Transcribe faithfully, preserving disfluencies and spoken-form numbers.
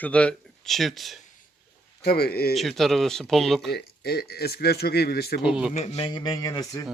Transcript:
Şu da çift Tabii e, çift arabası pulluk. E, e, eskiler çok iyi bilir işte bu Pulluk. me- men- mengenesi.